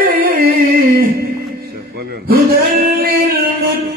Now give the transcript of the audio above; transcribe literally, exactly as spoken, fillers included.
هدى.